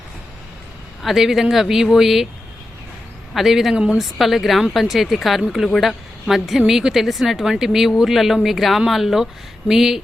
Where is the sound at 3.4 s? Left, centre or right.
Centre.